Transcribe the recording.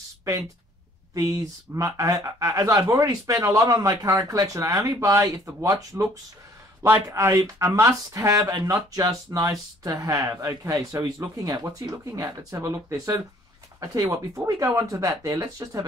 Spent these, as I've already spent a lot on my current collection. I only buy if the watch looks like a must-have and not just nice to have. Okay, so he's looking at, what's he looking at? Let's have a look there. So I tell you what, before we go on to that there, let's just have